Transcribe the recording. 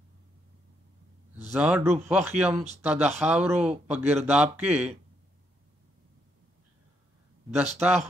زه ډوب خوښ یم ستا د خاورو په ګرداب کې، د ستا.